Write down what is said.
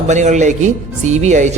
കമ്പനികളിലേക്ക് CV അയച്ചു.